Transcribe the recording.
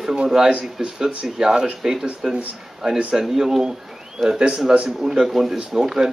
35 bis 40 Jahre spätestens eine Sanierung dessen, was im Untergrund ist, notwendig.